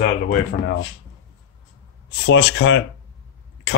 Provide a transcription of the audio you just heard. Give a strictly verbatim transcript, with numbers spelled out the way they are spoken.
Out of the way for now. Flush cut.